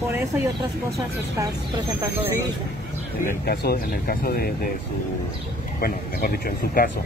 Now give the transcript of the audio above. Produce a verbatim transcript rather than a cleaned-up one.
Por eso y otras cosas estás presentando Sí. denuncia. En el caso, en el caso de, de su, bueno, mejor dicho, en su caso.